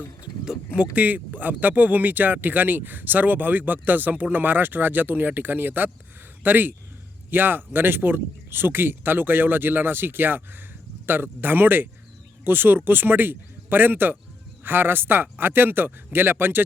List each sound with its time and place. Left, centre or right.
0.9 s speech: right